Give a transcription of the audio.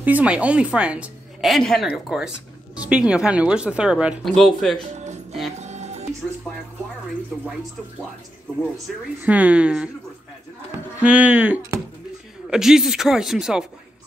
These are my only friends. And Henry, of course. Speaking of Henry, where's the thoroughbred? Goldfish. Eh. Interest by acquiring the rights to what? The World Series? Miss Universe pageant? Jesus Christ himself.